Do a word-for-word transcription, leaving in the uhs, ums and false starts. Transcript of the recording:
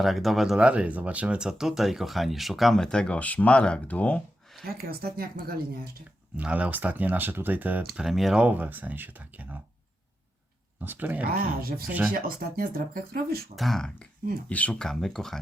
Szmaragdowe dolary. Zobaczymy, co tutaj, kochani. Szukamy tego szmaragdu. Jakie ostatnie jak Megalinia jeszcze? No ale ostatnie nasze tutaj te premierowe, w sensie takie, no. No z premierki. A, że w sensie ostatnia zdrapka, która wyszła. Tak. No. I szukamy, kochani.